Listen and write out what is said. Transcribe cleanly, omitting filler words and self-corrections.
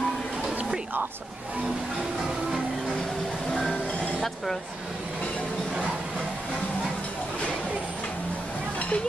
It's pretty awesome. That's gross. But